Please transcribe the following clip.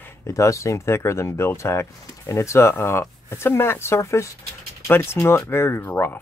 It does seem thicker than BuildTak, and it's a matte surface, but it's not very rough.